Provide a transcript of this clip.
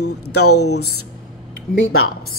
those meatballs.